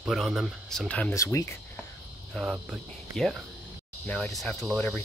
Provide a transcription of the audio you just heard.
Put on them sometime this week. But yeah, now I just have to load everything.